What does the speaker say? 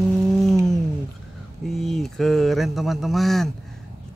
Wih, keren teman-teman.